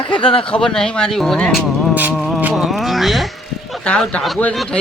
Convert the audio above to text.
કે તને ખબર નહીં મારી ઓને. તારું ઢાબુ એટલું થઈ.